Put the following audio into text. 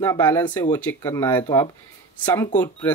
Balance है वो check करना है तो आप सम कोड प्रेस।